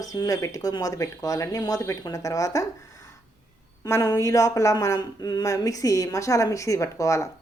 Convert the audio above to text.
సిమ్లో పెట్టుకొని మూత పెట్టుకోవాలండి. మూత పెట్టుకున్న తర్వాత మనం ఈ లోపల మనం మసాలా మిక్సీ పట్టుకోవాలి.